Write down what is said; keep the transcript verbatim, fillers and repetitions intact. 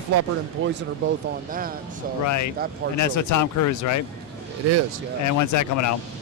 Leppard and Poison are both on that. So Right. That part. And that's with Tom Cruise, right? It is, yeah. And when's that coming out?